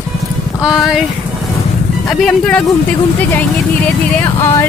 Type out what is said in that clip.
और अभी हम थोड़ा घूमते घूमते जाएंगे धीरे धीरे। और